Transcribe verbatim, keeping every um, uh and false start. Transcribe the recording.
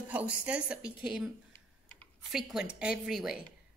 Posters that became frequent everywhere.